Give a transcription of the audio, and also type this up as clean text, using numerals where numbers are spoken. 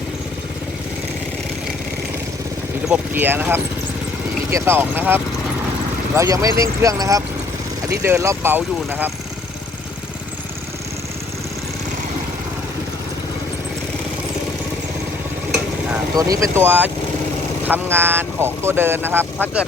มีระบบเกียร์นะครับ มีเกียร์2นะครับ เรายังไม่เร่งเครื่องนะครับ อันนี้เดินรอบเบาอยู่นะครับ ตัวนี้เป็นตัว ทำงานของตัวเดินนะครับ ถ้าเกิด